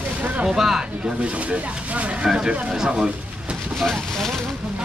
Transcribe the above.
500。你今日买上济？哎，这来送予伊，来。